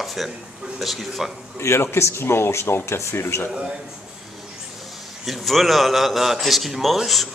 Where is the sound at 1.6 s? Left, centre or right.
Left.